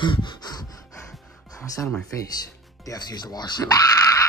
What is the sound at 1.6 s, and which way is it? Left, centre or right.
Speech, centre.